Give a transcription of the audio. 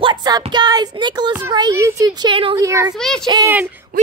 What's up, guys? Nicholas Ray YouTube channel here. And we